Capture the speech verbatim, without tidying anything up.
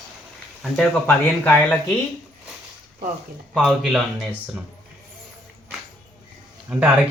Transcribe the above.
అంటే ఒక పదిహేను కాయలకి పావు కిలో. పావు కిలో అన్న వేస్తున్నాం. అంటే అర.